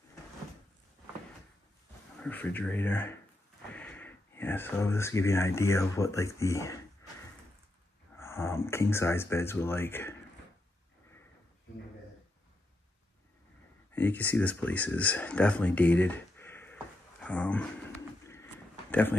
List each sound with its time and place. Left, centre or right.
2.2 s speech: centre
8.2 s speech: centre
13.9 s speech: centre
16.7 s dog: centre
18.2 s a sound: centre